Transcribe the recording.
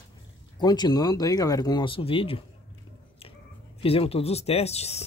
Continuando aí, galera, com o nosso vídeo. Fizemos todos os testes.